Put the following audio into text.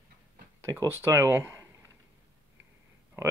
Det kostar jo.